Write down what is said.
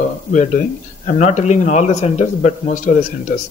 we are doing. I'm not telling in all the centers, but most of the centers.